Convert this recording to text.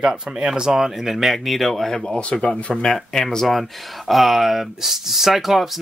Got from Amazon, and then Magneto I have also gotten from Amazon. Cyclops.